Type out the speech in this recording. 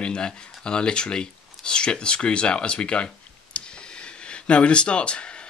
In there, and I literally strip the screws out as we go. Now we're going to start.